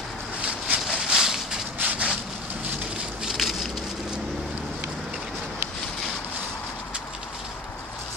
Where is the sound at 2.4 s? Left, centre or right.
Right.